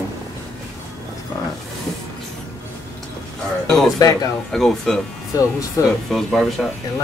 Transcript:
All right. I go with Phil. Back out. I go with Phil. Phil, who's Phil? Phil's Barbershop.